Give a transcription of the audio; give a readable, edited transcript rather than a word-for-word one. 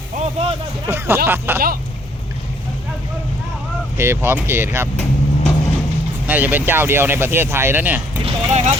แล้วหมดแล้ว เทพร้อมเกตครับ น่าจะเป็นเจ้าเดียวในประเทศไทยนะเนี่ย ติดต่อได้ครับ